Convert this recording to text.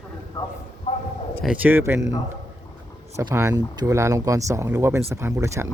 ใช้ชื่อเป็น สะพานจุฬาลงกรณ์2หรือว่าเป็นสะพานบุรฉัตร